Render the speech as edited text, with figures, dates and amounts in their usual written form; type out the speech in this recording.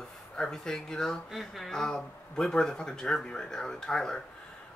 everything, you know? Mm-hmm. Way more than fucking Jeremy right now and Tyler.